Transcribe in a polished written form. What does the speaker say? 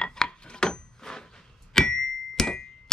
(no speech)